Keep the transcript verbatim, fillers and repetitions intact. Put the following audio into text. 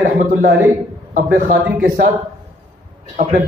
रहमतुल्लाह अलैह अपने खादिम के साथ अपने।